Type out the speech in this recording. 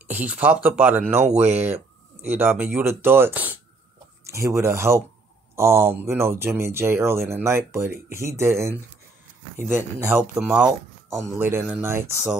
He's popped up out of nowhere. You know what I mean? You'd have thought he would have helped, you know, Jimmy and Jey early in the night, but he didn't. He didn't help them out later in the night. So.